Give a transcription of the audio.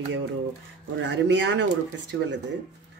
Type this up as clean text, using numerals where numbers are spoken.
ஒரு அருமையான ஒரு ஃபெஸ்டிவல் அது.